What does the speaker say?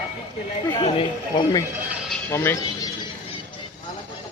आणि mummy, mummy.